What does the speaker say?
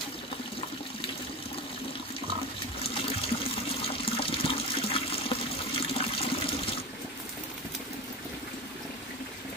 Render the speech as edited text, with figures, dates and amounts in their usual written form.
(no speech)